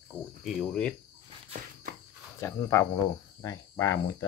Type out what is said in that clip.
Củi Kiorit chánh tông luôn. Đây, ba mũi tên.